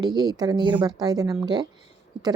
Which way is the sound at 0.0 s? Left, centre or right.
Centre.